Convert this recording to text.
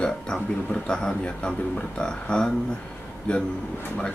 Tampil bertahan ya, tampil bertahan, dan mereka.